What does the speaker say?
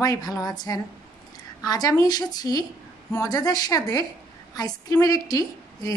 সবাই ভালো আছেন। আজ আমি এসেছি মজাদার স্বাদের আইসক্রিমের একটি।